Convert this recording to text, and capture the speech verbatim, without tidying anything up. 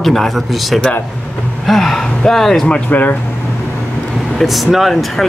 Organized, let me just say that. That is much better. It's not entirely